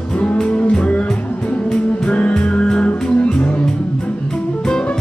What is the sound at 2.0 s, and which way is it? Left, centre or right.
Music, left.